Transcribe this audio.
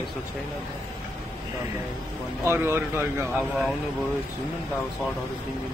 यसो छैन त। अरू अरू टपिकमा। अब आउनुभयो, सुन्नु नि त, अब सर्टहरू किनिदिनु।